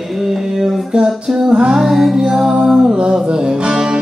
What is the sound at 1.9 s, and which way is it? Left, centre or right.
Music, centre.